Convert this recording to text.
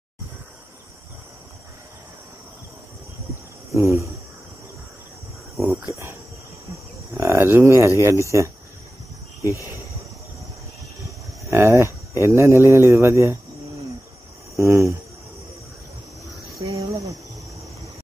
ம், ஓகே, அருமையாக இருக்கு. அடிச்சேன். என்ன நெளி நெளி இது பார்த்தியா? ம். சரி, எவ்வளோ?